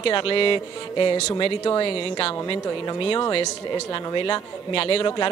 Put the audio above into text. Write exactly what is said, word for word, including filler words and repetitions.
Que darle eh, su mérito en, en cada momento y lo mío es, es la novela. Me alegro, claro.